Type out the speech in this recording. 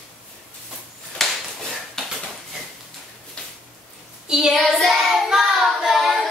一二三，